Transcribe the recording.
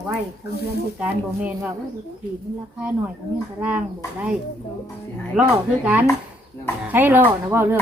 ไว้เทิงเฮือนคือกัน บ่แม่นว่า โอ้ย รถถีบมันราคาหน่อยก็แม่นตารางบ่ได้ ล้อคือกัน ใช้ล้อนะ เว้าเรื่อ